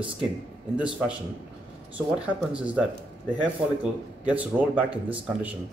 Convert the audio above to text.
Skin in this fashion. So what happens is that the hair follicle gets rolled back in this condition.